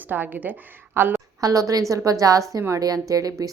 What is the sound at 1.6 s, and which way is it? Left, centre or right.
Speech, right.